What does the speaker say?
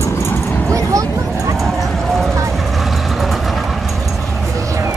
When Hulk comes back around,